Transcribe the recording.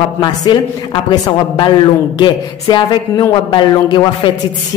Ap mase l, aprè sa w ap ba l longè. Se avèk men w ap ba l longè, w ap fè ti.